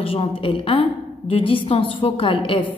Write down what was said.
L1 de distance focale F.